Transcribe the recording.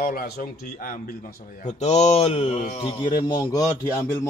Langsung diambil, Mas Soleh ya. Betul, dikirim monggo, diambil.